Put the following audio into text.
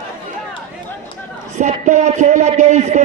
17-16 के स्कोर।